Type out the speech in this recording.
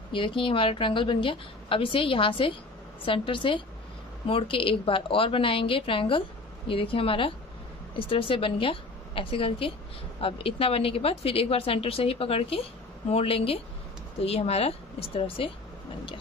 ये देखिए हमारा ट्रायंगल बन गया। अब इसे यहाँ से सेंटर से मोड़ के एक बार और बनाएंगे ट्रायंगल। ये देखिए हमारा इस तरह से बन गया ऐसे करके। अब इतना बनने के बाद फिर एक बार सेंटर से ही पकड़ के मोड़ लेंगे तो ये हमारा इस तरह से बन गया।